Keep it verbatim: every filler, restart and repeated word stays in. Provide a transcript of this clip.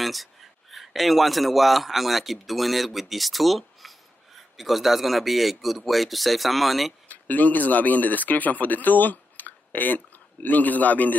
And once in a while, I'm gonna keep doing it with this tool because that's gonna be a good way to save some money. Link is gonna be in the description for the tool, and link is gonna be in the